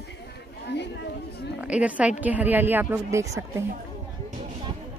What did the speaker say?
इधर साइड की हरियाली आप लोग देख सकते हैं।